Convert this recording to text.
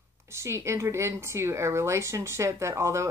She entered into a relationship that, although